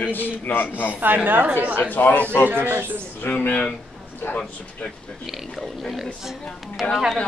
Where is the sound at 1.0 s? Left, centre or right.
Right.